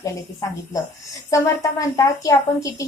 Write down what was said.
आपल्याला ते सांगितलं. समर्थ म्हणतात की आपण किती.